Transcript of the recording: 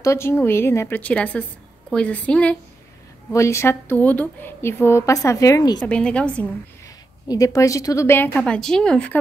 Todinho ele, né, pra tirar essas coisas assim, né? Vou lixar tudo e vou passar verniz, tá bem legalzinho. E depois de tudo bem acabadinho, fica